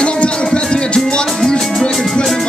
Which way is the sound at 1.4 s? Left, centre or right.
Centre.